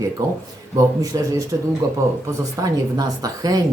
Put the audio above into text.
Opieką, bo myślę, że jeszcze długo pozostanie w nas ta chęć.